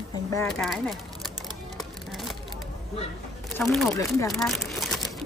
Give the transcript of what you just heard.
Thành ba cái này. Đấy. Trong cái hộp này cũng đẹp ha.